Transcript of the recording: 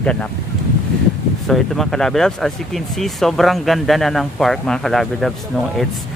Ganap. So ito mga kalabidabs, as you can see, sobrang ganda na ng park mga kalabidabs, no? It's